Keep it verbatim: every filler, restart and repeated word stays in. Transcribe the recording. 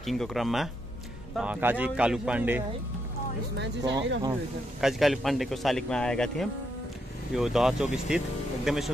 हाइकिङको क्रममा काजी कालु पाण्डे काजी कालु पाण्डेको शालिगमा आएका थियौँ। यो दहचोक स्थित एकदमै।